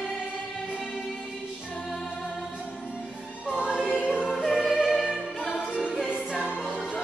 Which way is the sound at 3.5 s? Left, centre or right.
Centre.